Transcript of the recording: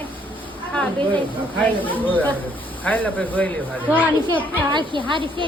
હા, બે જાય, ભૂખ ખાઈ લે પછી જોઈ આપણે. ખાઈ લે પછી જોઈ લે. જોવાની છે, આખી હારી છે.